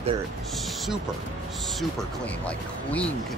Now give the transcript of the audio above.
They're super, super clean, like clean.